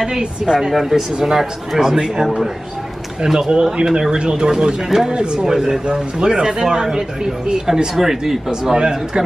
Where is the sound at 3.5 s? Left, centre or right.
Right.